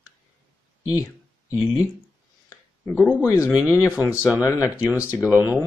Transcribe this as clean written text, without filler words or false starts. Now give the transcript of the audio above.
И или грубое изменение функциональной активности головного